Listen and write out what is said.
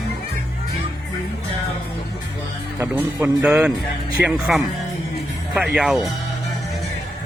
ถนนคนเดิน เชียงคำ พะเยา